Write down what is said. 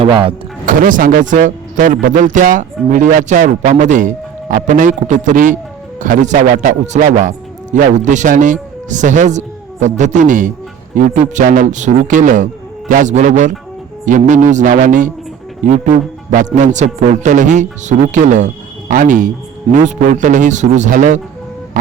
धन्यवाद. खरं सांगायचं तर बदलत्या मीडियाच्या रूपामध्ये आपणही कुठेतरी खारीचा वाटा उचलावा या उद्देशाने सहज पद्धतीने यूट्यूब चॅनल सुरू केलं. त्याचबरोबर MB news नावाने यूट्यूब बातम्यांचं पोर्टलही सुरू केलं आणि न्यूज पोर्टलही सुरू झालं.